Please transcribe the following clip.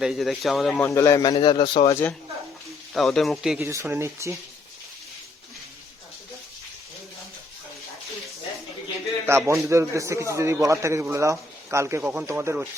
এই যে দেখছো আমাদের মন্ডলের ম্যানেজাররা সব আছে, তা ওদের মুখ থেকে কিছু শুনে নিচ্ছি। তা বন্ধুদের উদ্দেশ্যে কিছু যদি বলার থাকে বলে দাও, কালকে কখন তোমাদের।